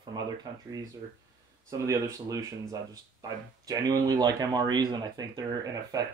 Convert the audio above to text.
From other countries or some of the other solutions. I genuinely like MREs, and I think they're an effective.